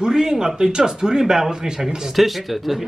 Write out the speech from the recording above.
Төрийн одоо энэ ч бас төрийн байгууллагын шагнал шүү дээ. Тийм шүү дээ.